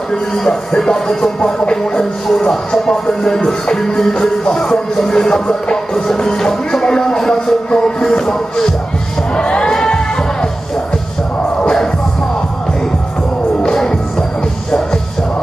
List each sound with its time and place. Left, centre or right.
0.1 s music: centre
9.3 s music: left